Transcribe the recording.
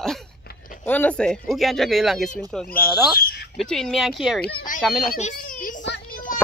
What you say? Who can juggle the longest win $1,000 though? Between me and Carrie. Come in. This.